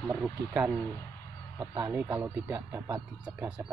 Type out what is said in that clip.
Merugikan petani kalau tidak dapat dicegah, sahabat.